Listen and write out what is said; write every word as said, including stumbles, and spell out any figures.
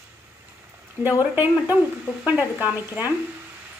இந்த ஒரு டைம் மட்டும் உங்களுக்கு குக் பண்ணுறது காமிக்கிறேன்.